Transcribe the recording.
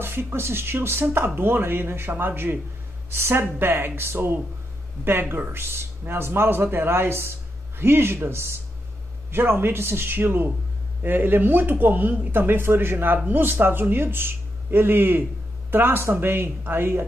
Fica com esse estilo sentadona aí, né? Chamado de setbacks ou baggers, né? As malas laterais rígidas. Geralmente esse estilo ele é muito comum e também foi originado nos Estados Unidos. Ele traz também aí.